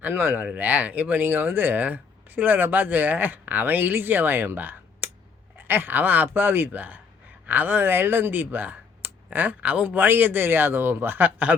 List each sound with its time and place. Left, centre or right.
0.1 s speech: right
0.4 s speech: right
1.2 s speech: right